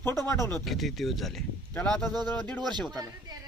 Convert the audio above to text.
Photo पाठवलं होतं. किती दिवस झाले? त्याला आता जवळजवळ 1.5 वर्ष होत आलं.